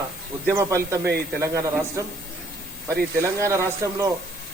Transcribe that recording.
ఉద్యమ ఫలితమే ఈ తెలంగాణ రాష్ట్రం. మరి తెలంగాణ రాష్ట్రంలో